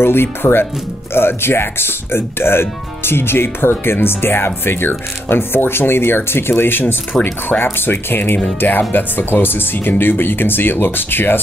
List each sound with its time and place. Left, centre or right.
0.0 s speech: left